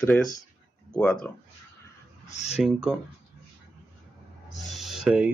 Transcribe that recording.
3, 4, 5, 6.